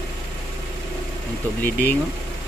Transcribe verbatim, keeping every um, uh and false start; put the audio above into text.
Untuk bleeding.